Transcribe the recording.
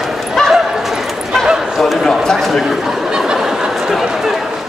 Ja, det är bra. Tack så mycket.